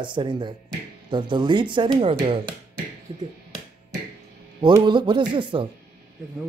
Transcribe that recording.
Setting there. The lead setting or the... What is this though? No.